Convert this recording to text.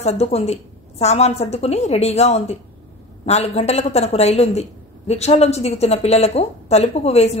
సర్దుకుంది. సామాను సర్దుకుని రెడీగా ఉంది. 4 గంటలకు తనకు రైలుంది. రిక్షాలోంచి దిగుతున్న పిల్లలకు తలుపుకు వేసిన